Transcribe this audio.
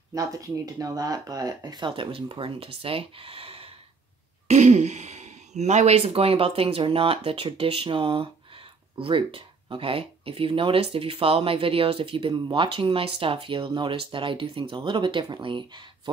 Not that you need to know that, but I felt it was important to say. My ways of going about things are not the traditional route, okay? If you've noticed, if you follow my videos, if you've been watching my stuff, you'll notice that I do things a little bit differently.